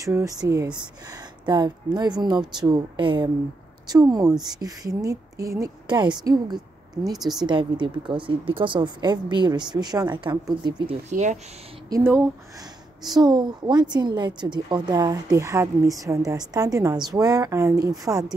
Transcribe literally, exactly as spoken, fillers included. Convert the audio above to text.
Through C S that not even up to um two months. If you need, you need guys, you need to see that video because it, because of F B restriction, I can't put the video here, you know. So one thing led to the other. They had misunderstanding as well, and in fact,